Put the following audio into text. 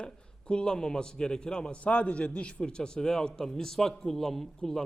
Kullanmaması gerekir ama sadece diş fırçası veyahut da misvak kullan.